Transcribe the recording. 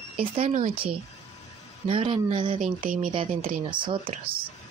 Esta noche no habrá nada de intimidad entre nosotros.